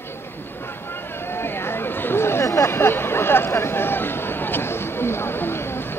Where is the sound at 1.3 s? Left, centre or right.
Left.